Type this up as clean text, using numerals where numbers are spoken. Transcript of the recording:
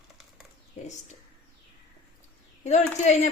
Paste. ഇതൊഴിച്ച് കഴിഞ്ഞാൽ.